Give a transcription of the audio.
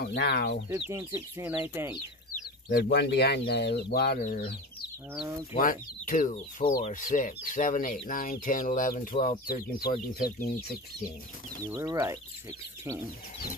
Now. 15, 16, I think. There's one behind the water. Okay. 1, 2, 4, 6, 7, 8, 9, 10, 11, 12, 13, 14, 15, 16. You were right, 16.